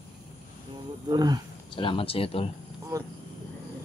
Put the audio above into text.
Salamat sa iyo, tol.